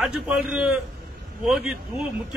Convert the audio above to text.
ರಾಜ್ಯಪಾಲರು ಹೋಗಿ ಮುಖ್ಯ.